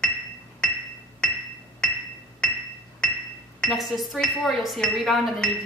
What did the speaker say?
Next is 3-4, you'll see a rebound and then you